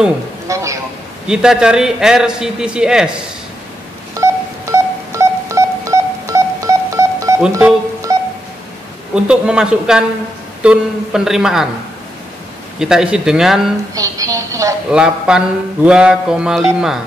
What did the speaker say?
Kita cari RCTCS. Untuk memasukkan tune penerimaan, kita isi dengan 82,5.